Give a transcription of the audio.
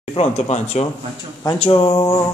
Pronto Pancho? Pancho? Pancho!